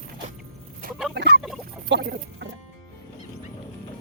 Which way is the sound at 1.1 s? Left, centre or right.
Right.